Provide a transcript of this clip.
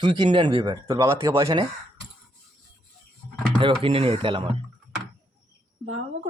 তুই কিনে আনবি এবার, তোর বাবার থেকে পয়সা নে, এবার কিনে নিয়ে তেল আমার। বাবা।